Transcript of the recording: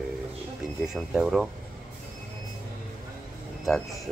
50 euro. Także.